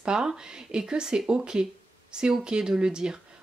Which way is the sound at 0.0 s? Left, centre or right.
Centre.